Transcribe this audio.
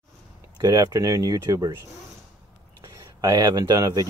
Good afternoon, YouTubers. I haven't done a video.